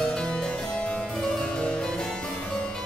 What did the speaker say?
(no speech)